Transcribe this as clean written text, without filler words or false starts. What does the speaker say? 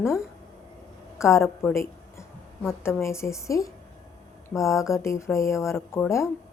కారపొడి మొత్తం వేసేసి బాగా డీప్ ఫ్రై అయ్యే వరకు కూడా.